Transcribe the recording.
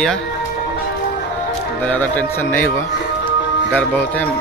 ज़्यादा टेंशन नहीं हुआ, डर बहुत है।